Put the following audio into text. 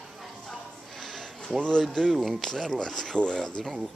What do they do when satellites go out? They don't.